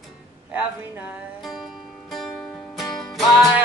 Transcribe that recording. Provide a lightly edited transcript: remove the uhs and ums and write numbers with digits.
Every night. My